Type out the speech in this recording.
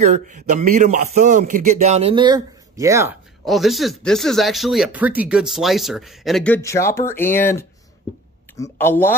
The meat of my thumb can get down in there. Yeah. Oh, this is actually a pretty good slicer and a good chopper, and a lot.